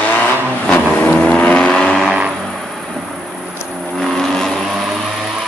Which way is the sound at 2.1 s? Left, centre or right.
Centre.